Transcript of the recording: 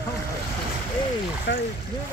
Эй, хай.